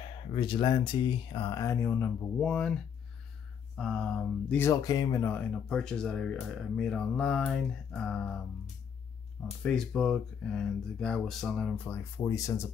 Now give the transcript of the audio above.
Vigilante annual number 1. These all came in a purchase that I made online on Facebook, and the guy was selling them for like 40 cents a